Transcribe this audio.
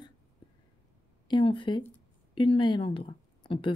Et on fait une maille à l'endroit. On peut